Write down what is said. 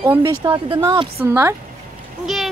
15 tatilde ne yapsınlar?